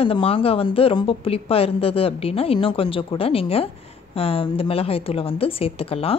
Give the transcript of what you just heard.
அந்த மாங்காய் வந்து ரொம்ப புளிப்பாக இருந்தது அப்படின்னா இன்னும் கொஞ்சம் கூட நீங்கள் இந்த மிளகாய்த்தூளை வந்து சேர்த்துக்கலாம்.